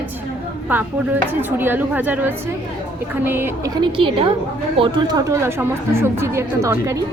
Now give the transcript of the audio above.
পাঁপড় রয়েছে, ঝুরি আলু ভাজা রয়েছে। এখানে এখানে কি এটা পটল ঠটল আর সমস্ত সবজি দিয়ে একটা তরকারি।